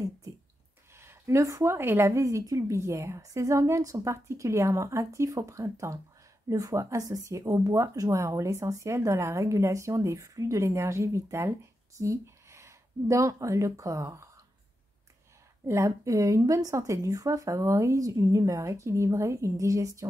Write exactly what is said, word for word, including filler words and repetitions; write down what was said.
Le foie et la vésicule biliaire. Ces organes sont particulièrement actifs au printemps. Le foie associé au bois joue un rôle essentiel dans la régulation des flux de l'énergie vitale qui dans le corps. La, euh, une bonne santé du foie favorise une humeur équilibrée, une digestion